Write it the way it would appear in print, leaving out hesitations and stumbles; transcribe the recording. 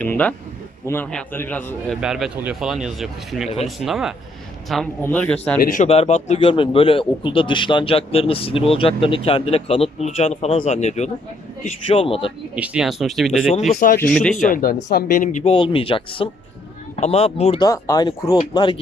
Bunların hayatları biraz berbet oluyor falan yazıyor filmin konusunda ama tam onları göstermiyor. Ben hiç o berbatlığı görmedim. Böyle okulda dışlanacaklarını, sinir olacaklarını, kendine kanıt bulacağını falan zannediyordum. Hiçbir şey olmadı. İşte yani sonuçta bir dedektif Ya sonunda sadece şunu filmi değil ya. söyledi, hani sen benim gibi olmayacaksın. Ama burada aynı kuru otlar.